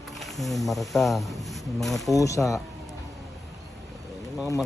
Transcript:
Yung marka, yung mga pusa. Yung mga.